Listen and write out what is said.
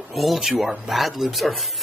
Old you are. Mad Libs are